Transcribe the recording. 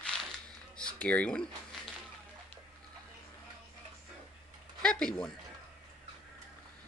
Scary one. Happy one.